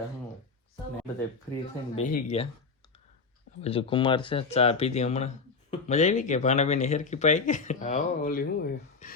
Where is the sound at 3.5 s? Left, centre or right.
Centre.